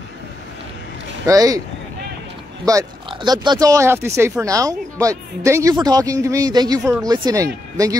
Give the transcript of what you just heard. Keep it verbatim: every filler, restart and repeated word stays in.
Right? But that, that's all I have to say for now. But thank you for talking to me. Thank you for listening. Thank you.